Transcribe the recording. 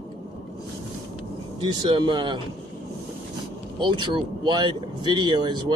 Do some ultra wide video as well.